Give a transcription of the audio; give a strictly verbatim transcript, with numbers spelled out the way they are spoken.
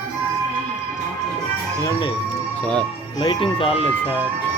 ఏమండి? Sir. Lighting చాలలేదు sir.